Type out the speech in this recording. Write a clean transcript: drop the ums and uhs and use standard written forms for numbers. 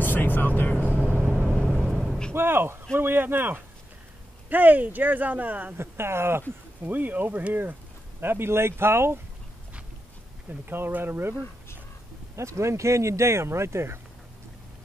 Safe out there. Well, where are we at now? Page, Arizona. We over here. That'd be Lake Powell in the Colorado River. That's Glen Canyon Dam right there.